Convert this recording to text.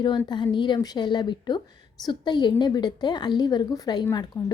ಇರುವಂತಹ ನೀರಂಶ ಎಲ್ಲ ಬಿಟ್ಟು ಸುತ್ತ ಎಣ್ಣೆ ಬಿಡುತ್ತೆ, ಅಲ್ಲಿವರೆಗೂ ಫ್ರೈ ಮಾಡಿಕೊಂಡು.